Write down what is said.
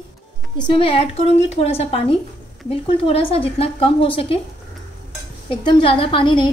इसमें मैं ऐड करूँगी थोड़ा सा पानी, बिल्कुल थोड़ा सा, जितना कम हो सके, एकदम ज़्यादा पानी नहीं।